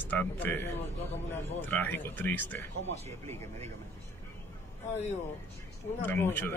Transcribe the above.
Bastante trágico, triste. ¿Cómo así? Explíqueme, dígame. Da mucho de